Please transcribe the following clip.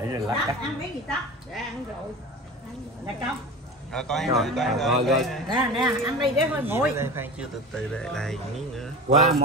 Để lát cắt. Ăn miếng gì ta? Để ăn rồi. Nè công. Rồi coi rồi. Nè nè, ăn đi để hơi nguội. Đây khoan chưa, từ từ đây, đây miếng nữa. Qua.